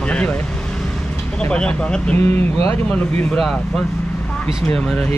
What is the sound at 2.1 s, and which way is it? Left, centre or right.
Speech, left.